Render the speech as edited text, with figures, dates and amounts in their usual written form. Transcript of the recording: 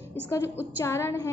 इसका जो उच्चारण है।